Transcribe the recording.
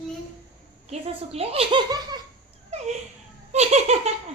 केस सुकले.